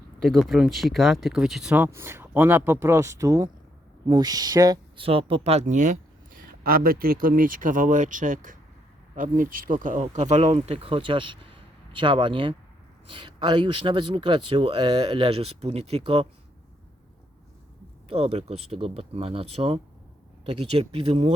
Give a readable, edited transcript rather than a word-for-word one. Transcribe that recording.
Tego prącika, tylko wiecie co? Ona po prostu mu się co popadnie, aby tylko mieć kawałeczek, aby mieć tylko kawalątek chociaż ciała, nie? Ale już nawet z Lukrecją leży wspólnie, tylko dobry kot z tego Batmana, co? Taki cierpliwy młody.